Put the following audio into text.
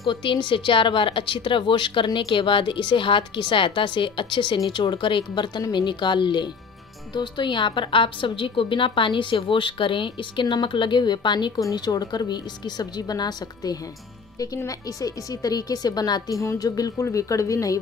को 3 से 4 बार अच्छी तरह वॉश करने के बाद इसे हाथ की सहायता से अच्छे से निचोड़कर एक बर्तन में निकाल लें। दोस्तों, यहाँ पर आप सब्जी को बिना पानी से वॉश करें, इसके नमक लगे हुए पानी को निचोड़कर भी इसकी सब्जी बना सकते हैं, लेकिन मैं इसे इसी तरीके से बनाती हूँ जो बिल्कुल भी कड़वी नहीं।